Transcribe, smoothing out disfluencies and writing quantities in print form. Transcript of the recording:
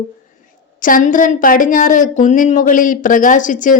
ചന്ദ്രൻ പടിഞ്ഞാറ് കുന്നിൻ മുകളിൽ പ്രകാശിച്ച്.